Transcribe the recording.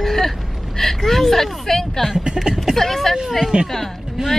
作戦か。そういう作戦か。うまい。